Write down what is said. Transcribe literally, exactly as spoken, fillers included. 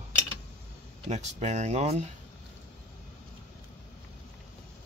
Next bearing on.